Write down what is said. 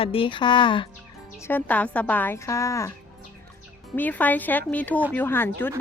วัสดีค่ะ เชิญตามสบายค่ะ มีไฟแช็ก มีธูปอยู่หั่นจุด